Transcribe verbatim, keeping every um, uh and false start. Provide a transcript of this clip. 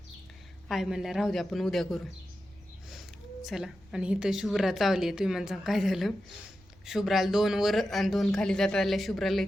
आई म्हणल्या राहू दे, आपण उद्या करू. चला, आणि इथं शुभ्रा चावली आहे. तुम्ही म्हणता काय झालं? शुभ्राला दोन वर आणि दोन खाली जात आल्या. शुभ्राला.